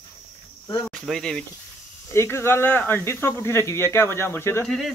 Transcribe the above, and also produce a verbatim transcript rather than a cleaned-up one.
भाई दे विच एक गल है, अंडी तो पुट्ठी रखी हुई है, क्या वजह मुर्शिद?